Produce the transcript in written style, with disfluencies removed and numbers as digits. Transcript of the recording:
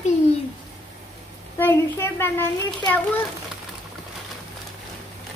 Fint. Vil du se, hvordan det ser ud?